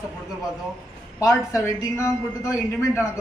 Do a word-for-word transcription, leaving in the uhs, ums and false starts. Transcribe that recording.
Support करपाचो, part सेवेंटिनाक म्हणटा तो इंडिपेंडंटाक.